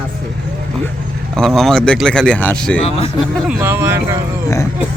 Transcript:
আমার মামা দেখলে খালি হাসে। হ্যাঁ।